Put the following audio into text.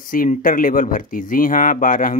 Inter level भर्ती। जी हाँ, 12वीं।